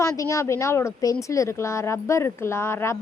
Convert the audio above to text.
பார்த்தீங்க அப்படின்னா அவளோட பென்சில் இருக்கலாம், ரப்பர் இருக்கலாம்.